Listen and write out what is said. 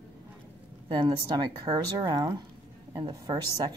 Then the stomach curves around, and the first section.